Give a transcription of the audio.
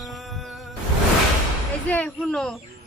এই যে শুনো।